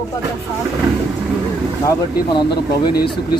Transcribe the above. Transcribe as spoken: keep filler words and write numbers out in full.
का साथ हम लोग जिएंगे। కాబట్టి మనందరం ప్రభువైన యేసుక్రీస్తు.